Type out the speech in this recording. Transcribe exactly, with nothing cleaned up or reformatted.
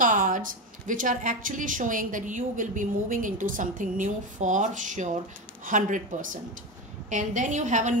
Cards which are actually showing that you will be moving into something new for sure, hundred percent. And then you have a